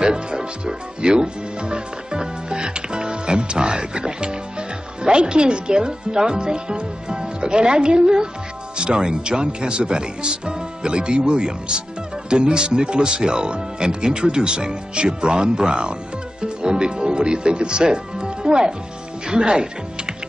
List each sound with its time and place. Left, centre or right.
0.0 s speech: right